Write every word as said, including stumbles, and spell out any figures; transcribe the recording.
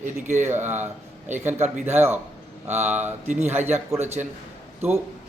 এদিকে এখানকার বিধায়ক তিনি হাইজ্যাক করেছেন। তো।